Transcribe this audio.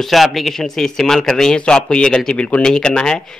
दूसरा एप्लीकेशन से इस्तेमाल कर रहे हैं तो आपको ये गलती बिल्कुल नहीं करना है।